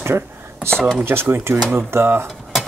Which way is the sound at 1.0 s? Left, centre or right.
Right.